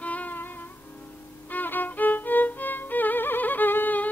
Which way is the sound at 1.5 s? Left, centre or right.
Left.